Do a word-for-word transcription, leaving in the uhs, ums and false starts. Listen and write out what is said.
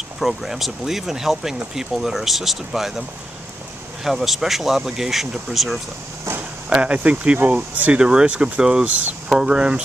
Programs that believe in helping the people that are assisted by them have a special obligation to preserve them. I, I think people see the risk of those programs.